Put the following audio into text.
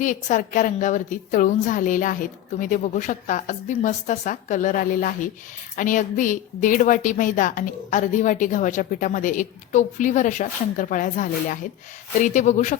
एकसारख्या रंगावरती तळून झालेल्या आहेत. तुम्ही ते बघू शकता, अगदी मस्त असा कलर आलेला आहे आणि अगदी 1.5 वाटी मैदा आणि अर्धी वाटी गव्हाच्या पिठामध्ये एक टोपलीभर अशा शंकरपाळ्या झालेल्या आहेत. तर इथे बघू शकता.